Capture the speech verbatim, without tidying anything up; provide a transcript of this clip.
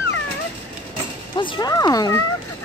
What's wrong?